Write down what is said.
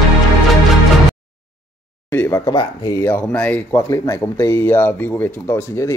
Quý vị và các bạn, thì hôm nay qua clip này công ty Vigo Việt chúng tôi xin giới thiệu.